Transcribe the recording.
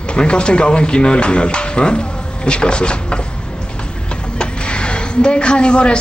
Մենք արդեն կարող ենք կինո էլ գնալ, հա? Ինչ կասես։ Դե, քանի որ։